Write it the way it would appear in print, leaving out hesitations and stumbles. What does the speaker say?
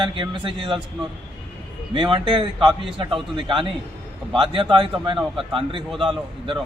ఏం మెసేజ్ చేయదలుచుకున్నారు? మేమంటే కాపీ చేసినట్టు అవుతుంది, కానీ ఒక బాధ్యతాయుతమైన ఒక తండ్రి హోదాలో ఇద్దరు.